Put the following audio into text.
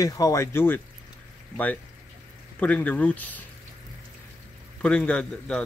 How I do it, by putting the roots, putting the